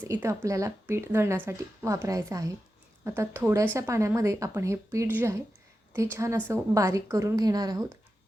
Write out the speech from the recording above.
इथं आपल्याला पीठ दळण्यासाठी वापरायचं आहे. आता थोड्याशा पाण्यामध्ये आपण हे पीठ जे आहे ते छान असं बारीक करून घेणार आहोत.